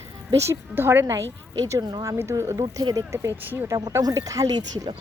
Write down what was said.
বেশি ধরে নাই, এই জন্য আমি দূর থেকে দেখতে পেয়েছি ওটা মোটামুটি খালি ছিল।